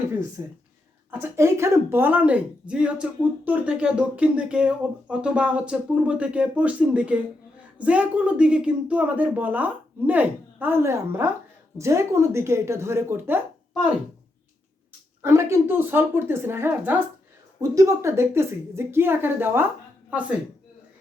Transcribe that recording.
ফেলছে। আচ্ছা, এইখানে বলা নেই যে হচ্ছে উত্তর থেকে দক্ষিণ দিকে অথবা হচ্ছে পূর্ব থেকে পশ্চিম দিকে, যে কোনো দিকে কিন্তু আমাদের বলা নেই। তাহলে আমরা যে কোনো দিকে এটা ধরে করতে পারি। আমরা কিন্তু সলভ করতেছি না, হ্যাঁ, জাস্ট উদ্দীপকটা দেখতেছি যে কি আকারে দেওয়া আছে।